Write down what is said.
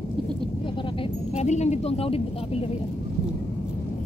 Para dili lang dito ang crowded dito apil diri.